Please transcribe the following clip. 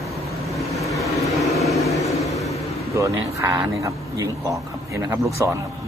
ตัวนี้ขานี่ครับ ยิงออกครับเห็นไหมครับ ลูกศรครับ